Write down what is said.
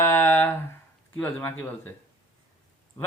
কি বলছে মা, কি বলছে?